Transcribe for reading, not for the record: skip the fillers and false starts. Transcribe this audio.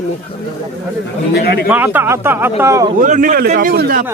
मग आता आता आता कुठं निघाले का आपण?